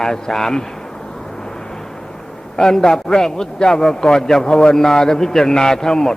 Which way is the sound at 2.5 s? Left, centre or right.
Centre.